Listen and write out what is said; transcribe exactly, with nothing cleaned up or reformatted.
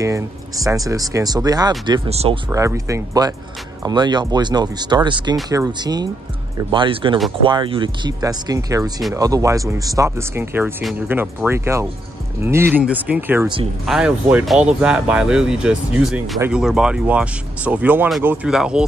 Sensitive skin. So they have different soaps for everything, but I'm letting y'all boys know, if you start a skincare routine, your body's gonna require you to keep that skincare routine. Otherwise, when you stop the skincare routine, you're gonna break out needing the skincare routine. I avoid all of that by literally just using regular body wash. So if you don't wanna go through that whole